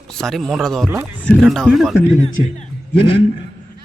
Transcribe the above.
Sorry, மூன்றாவது ஓவரில் இரண்டாவது பால். பந்து வீச்சு.